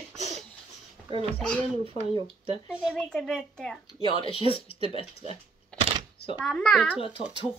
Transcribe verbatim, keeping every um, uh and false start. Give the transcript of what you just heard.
Annars hade jag nog fan gjort det. Det är lite bättre. Ja, det känns lite bättre. Så, Mamma. Jag tror jag tar torr.